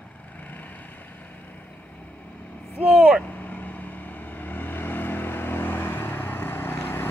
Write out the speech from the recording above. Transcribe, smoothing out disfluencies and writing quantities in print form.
Floor.